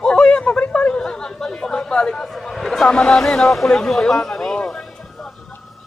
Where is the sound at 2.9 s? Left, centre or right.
Centre.